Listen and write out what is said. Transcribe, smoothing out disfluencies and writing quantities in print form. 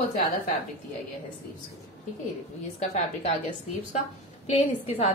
बहुत ज्यादा फैब्रिक दिया गया है स्लीव्स को, ठीक है। ये इसका फैब्रिक आ गया स्लीव्स का, प्लेन इसके साथ।